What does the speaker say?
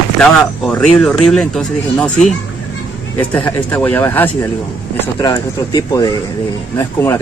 Estaba horrible, horrible. Entonces dije, no, sí, esta guayaba es ácida, le digo, es otro tipo de, no es como la